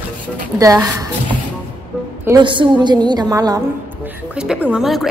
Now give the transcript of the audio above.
Dah lesu macam ni, dah malam. Kau expect apa? Malam aku.